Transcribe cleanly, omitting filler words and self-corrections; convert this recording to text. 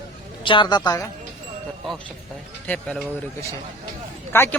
चार दात आहे का? तर पाहू शकताय ठेप्याला वगैरे कसे आहे. काय.